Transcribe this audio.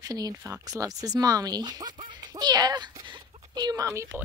Finian Fox loves his mommy. Yeah, you mommy boy.